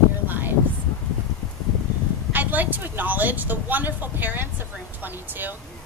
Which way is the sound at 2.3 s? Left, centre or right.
Right.